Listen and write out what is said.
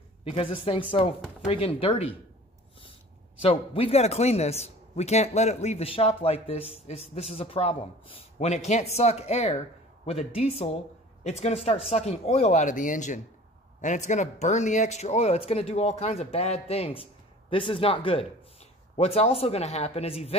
because this thing's so friggin' dirty. So we've got to clean this. We can't let it leave the shop like this. This is a problem. When it can't suck air with a diesel, it's going to start sucking oil out of the engine, and it's going to burn the extra oil. It's going to do all kinds of bad things. This is not good. What's also going to happen is eventually